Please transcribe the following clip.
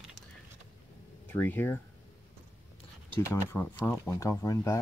Three here, two coming from up front, one coming from in back.